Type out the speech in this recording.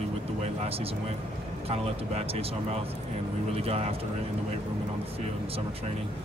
With the way last season went, kind of left a bad taste in our mouth, and we really got after it in the weight room and on the field in summer training.